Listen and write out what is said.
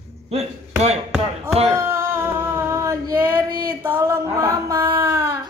Oh, Jerry, tolong Mama.